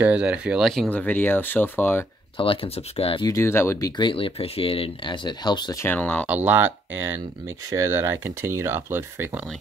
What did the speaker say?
Sure that if you're liking the video so far, to like and subscribe. If you do, that would be greatly appreciated, as it helps the channel out a lot and makes sure that I continue to upload frequently.